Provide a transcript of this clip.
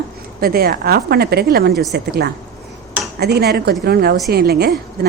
இப்போ இது ஆஃப் பண்ண பிறகு லெமன் ஜூஸ் சேர்த்துக்கலாம். அதிக நேரம் கொதிக்கணும்னு அவசியம் இல்லைங்க. இது.